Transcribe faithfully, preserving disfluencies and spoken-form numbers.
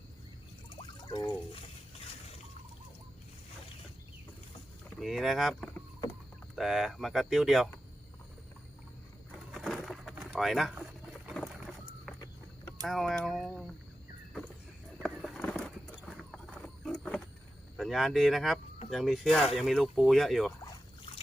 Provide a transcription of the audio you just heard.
โอ้ มีนะครับ แต่มากระติ้วเดียว ปล่อยนะ เอาเอา สัญญาณดีนะครับ ยังมีเชือกยังมีลูกปูเยอะอยู่